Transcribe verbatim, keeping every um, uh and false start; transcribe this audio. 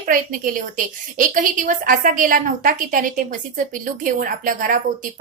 प्रयत्न केले होते. एकही दिवस असा गेला नव्हता की त्याने ते म्हशीचं पिल्लू घेऊन आपल्या घराभोवती.